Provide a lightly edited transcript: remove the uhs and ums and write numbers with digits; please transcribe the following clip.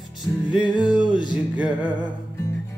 To lose you, girl.